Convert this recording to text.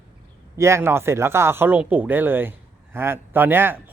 แยกหน่อเสร็จแล้วก็เอาเขาลงปลูกได้เลยฮะตอนนี้